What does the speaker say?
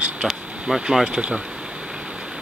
Maistetaan.